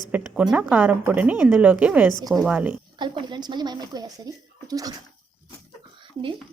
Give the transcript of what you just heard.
పెట్టుకున్న కారం పొడిని ఇందులోకి వేసుకోవాలి. కలుపుకోండి ఫ్రెండ్స్, మళ్ళీ మా అమ్మ ఎక్కువ వేస్తుంది, చూసుకోండి.